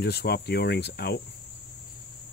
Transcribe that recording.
Just swap the O-rings out.